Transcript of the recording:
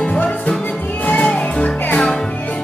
Orders from the DA. Look out, kid.